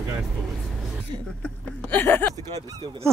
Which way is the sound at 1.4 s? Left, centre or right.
Left.